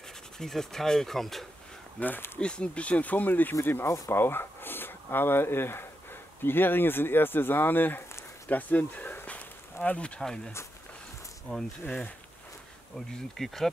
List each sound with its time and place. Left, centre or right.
0.4 s speech: centre
2.0 s speech: left
2.3 s speech: centre; by 8.0 s left
8.5 s a sound: left
10.2 s bee: centre
11.5 s speech: left
12.9 s bee: centre